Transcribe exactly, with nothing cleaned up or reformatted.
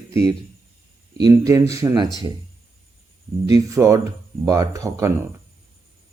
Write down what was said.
ব্যক্তির ইন্টেনশন আছে ডিফ্রড বা ঠকানোর।